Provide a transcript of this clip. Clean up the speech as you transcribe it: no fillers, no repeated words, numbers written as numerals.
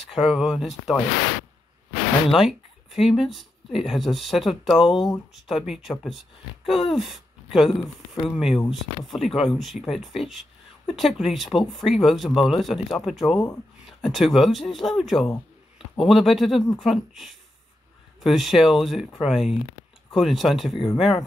Carnivorous diet. And like humans, it has a set of dull, stubby choppers. Go through meals. A fully grown sheephead fish would typically sport 3 rows of molars on its upper jaw and 2 rows in its lower jaw. All the better to crunch through the shells of its prey. According to Scientific American.